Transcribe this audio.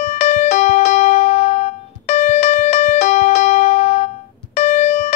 (no speech)